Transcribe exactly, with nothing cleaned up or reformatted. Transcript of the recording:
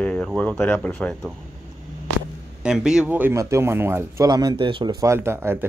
El juego estaría perfecto. En vivo y mateo manual. Solamente eso le falta a este.